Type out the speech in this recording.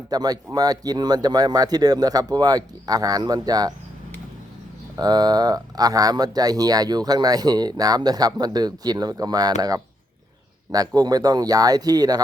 จะมากินมันจะมาที่เดิมนะครับ เพราะว่าอาหารมันจะ เหี่ยอยู่ข้างในน้ำนะครับ มันดื่มกินแล้วมันก็มานะครับ นะกุ้งไม่ต้องย้ายที่นะครับ